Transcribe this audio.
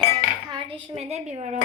Kardeşime de biberon.